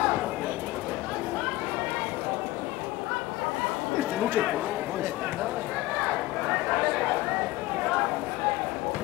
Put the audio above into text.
Questa luce qua.